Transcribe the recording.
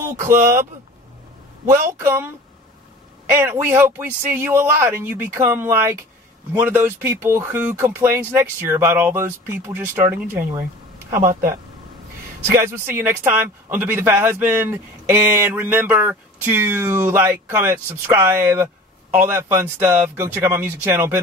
Club. Welcome. And we hope we see you a lot and you become like one of those people who complains next year about all those people just starting in January. How about that? So guys, we'll see you next time on To Be the Fat Husband. And remember to like, comment, subscribe, all that fun stuff. Go check out my music channel, Ben.